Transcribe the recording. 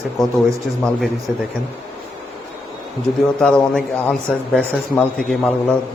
কত ওয়েস্টেজ মাল বেরিয়েছে দেখেন। যদিও তার অনেক আনসাইজ ব্যাসাইজ মাল থেকে মালগুলো।